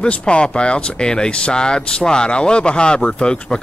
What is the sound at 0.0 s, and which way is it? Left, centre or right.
Speech, centre.